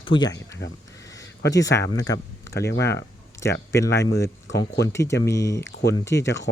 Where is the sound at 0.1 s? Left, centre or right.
Centre.